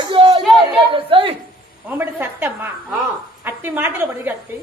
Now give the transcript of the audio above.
ఓమటి సత్తమ్మ అట్టి మాటలు పడిగట్టి.